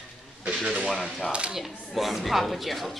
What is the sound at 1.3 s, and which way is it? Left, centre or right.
Speech, right.